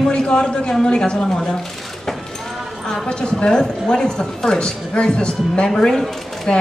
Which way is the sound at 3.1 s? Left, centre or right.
Centre.